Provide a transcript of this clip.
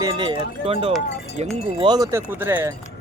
ಎತ್ಕೊಂಡು ಹೆಂಗ್ ಹೋಗುತ್ತೆ ಕುದುರೆ.